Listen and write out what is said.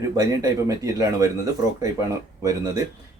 ഒരു ബനിയൻ ടൈപ്പ് മെറ്റീരിയലാണ് വരുന്നത്. ഫ്രോക്ക് ടൈപ്പാണ് വരുന്നത്.